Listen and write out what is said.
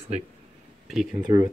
Like peeking through.